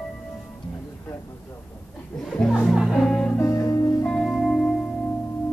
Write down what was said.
I just cracked myself up.